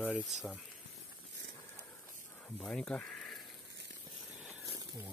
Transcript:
Жарится банька.